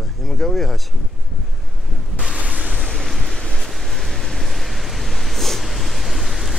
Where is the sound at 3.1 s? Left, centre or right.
Centre.